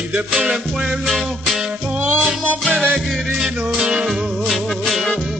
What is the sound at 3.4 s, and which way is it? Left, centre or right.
Music, centre.